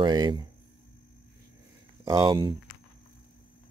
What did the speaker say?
Frame.